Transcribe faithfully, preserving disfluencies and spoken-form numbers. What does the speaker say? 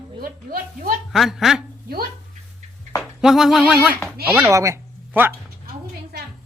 หยุดหยุดหยุด ฮะฮะ หยุด ห้วยห้วยห้วยห้วยห้วยเอามันออกไหมพ่อ เอาผู้เพียงสั่ง